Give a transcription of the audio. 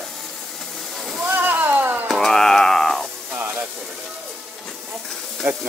Whoa! Wow. Ah, that's what it is. That's